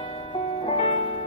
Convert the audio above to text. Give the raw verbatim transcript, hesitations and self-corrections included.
(no speech)